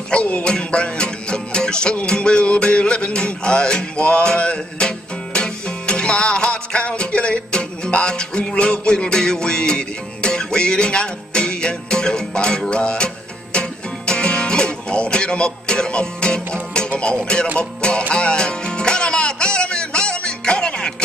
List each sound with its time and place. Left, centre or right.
0.1 s music: left